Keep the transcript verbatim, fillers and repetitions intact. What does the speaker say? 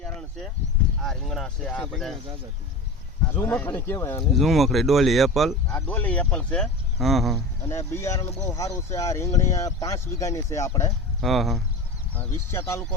બિયારણ છે, આ રીંગણા છે, આ બધા. ઝુમખડી કહેવાય આને. ઝુમખડી ડોલી એપલ. આ ડોલી એપલ છે. હા હા. અને બિયારણ બહુ સારું છે. આ રીંગણી આ પાંચ વીઘાની છે આપણે. હા હા. આ વિસ્યા તાલુકો.